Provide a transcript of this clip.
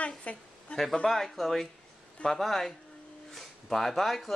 Say Say bye-bye, Chloe. Bye-bye. Bye-bye, Chloe.